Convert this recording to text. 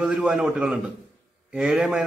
രൂപ നോട്ടുകളുണ്ട്. 7 -